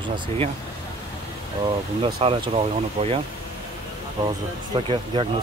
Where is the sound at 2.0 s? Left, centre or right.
Centre.